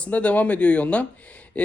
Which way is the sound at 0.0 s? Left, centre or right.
Left.